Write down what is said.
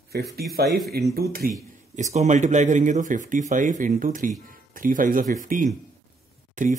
55 into 3, इसको हम multiply करेंगे तो 55 इंटू 3, 3 5 15, 3।